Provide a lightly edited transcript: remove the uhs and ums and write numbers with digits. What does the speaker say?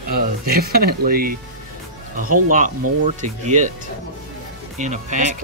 Definitely a whole lot more to get in a pack.